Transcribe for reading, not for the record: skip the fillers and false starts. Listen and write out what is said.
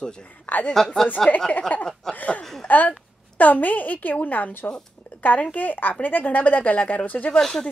છે. આજે જલસો છે. તમે એક એવું નામ છો, કારણ કે આપણે ત્યાં ઘણા બધા કલાકારો છે જે વર્ષોથી.